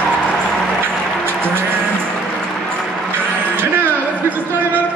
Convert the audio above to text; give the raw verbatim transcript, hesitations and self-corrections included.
And now, let's meet the starting lineup.